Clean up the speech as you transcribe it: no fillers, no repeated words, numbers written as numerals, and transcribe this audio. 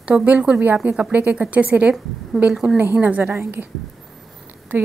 तो बिल्कुल भी आपके कपड़े के कच्चे सिरे बिल्कुल नहीं नज़र आएंगे। तो।